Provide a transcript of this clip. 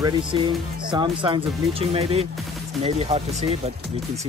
Already seeing some signs of bleaching maybe. It's maybe hard to see, but we can see.